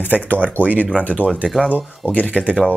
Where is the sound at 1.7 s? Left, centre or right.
Left.